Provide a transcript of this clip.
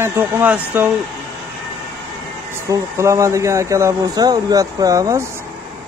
To'qima stol qilaman degan akalar bo'lsa, o'rgatib qo'yamiz.